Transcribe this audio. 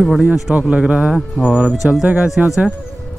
बढ़िया स्टॉक लग रहा है। और अभी चलते हैं गाइस यहाँ से।